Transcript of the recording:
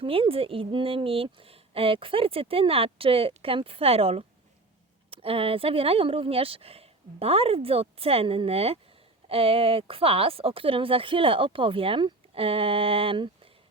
Między innymi kwercytyna czy kempferol. Zawierają również bardzo cenny kwas, o którym za chwilę opowiem.